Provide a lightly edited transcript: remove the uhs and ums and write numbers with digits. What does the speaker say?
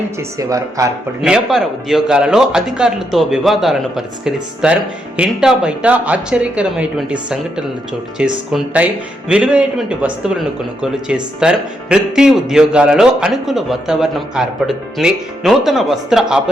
చేసేవారు ఏర్పడి వ్యాపార ఉద్యోగాలలో అధికారులతో వివాదాలను పరిష్కరిస్తారు. ఇంటా బయట ఆశ్చర్యకరమైనటువంటి సంఘటనలు చోటు చేసుకుంటాయి. విలువైనటువంటి వస్తువులను కొనుగోలు చేస్తారు. వృత్తి ఉద్యోగాలలో అనుకూల వాతావరణం ఏర్పడుతుంది. నూతన వస్త్ర.